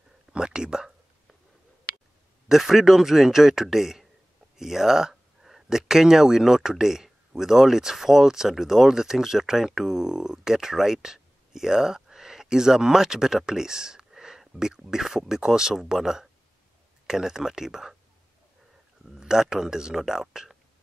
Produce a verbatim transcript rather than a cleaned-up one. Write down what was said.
Matiba. The freedoms we enjoy today, yeah, the Kenya we know today, with all its faults and with all the things we are trying to get right, yeah, is a much better place be- before, because of Bwana Kenneth Matiba. That one, there's no doubt.